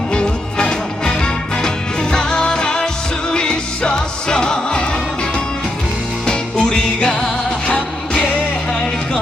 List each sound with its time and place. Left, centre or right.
0.1 s music: left
6.2 s music: centre